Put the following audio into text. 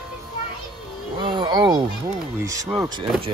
Whoa, oh, holy smokes, MJ.